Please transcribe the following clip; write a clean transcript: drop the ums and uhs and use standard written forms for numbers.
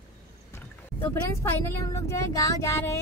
तो friends, finally हम लोग जो है गांव जा रहे हैं।